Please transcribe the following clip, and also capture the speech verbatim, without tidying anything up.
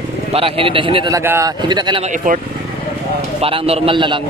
Parang hindi, hindi talaga, hindi na kailangan mag-effort. Parang normal na lang.